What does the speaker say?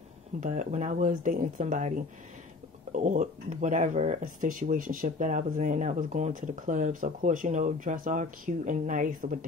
But when I was dating somebody or whatever, a situationship that I was in, I was going to the clubs. Of course, you know, dress all cute and nice with the